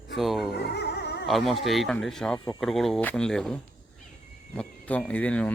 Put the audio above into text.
So almost 8 అండి, shops ఒక్కటి కూడా ఓపెన్ లేదు. మొత్తం ఇది నేను.